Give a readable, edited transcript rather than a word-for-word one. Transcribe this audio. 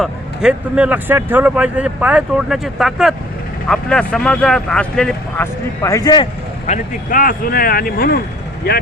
हे तुम्ही लक्षात ठेवलं पाहिजे. त्याचे पाय तोडण्याची ताकद आपल्या समाजात असली पाहिजे आणि ती का असू नये. आणि म्हणून या.